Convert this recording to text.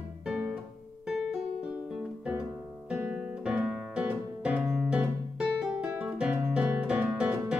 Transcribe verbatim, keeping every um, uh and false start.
(no speech)